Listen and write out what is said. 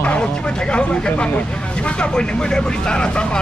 百块，这尾大家好买开百尾，一尾百尾，两尾两尾，你三啦300。